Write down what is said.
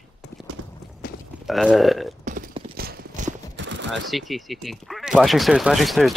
CT, CT. Flashing stairs, flashing stairs.